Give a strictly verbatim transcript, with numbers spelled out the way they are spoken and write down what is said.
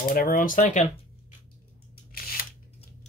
What everyone's thinking.